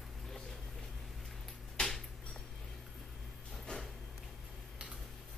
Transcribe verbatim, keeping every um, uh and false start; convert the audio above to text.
No six.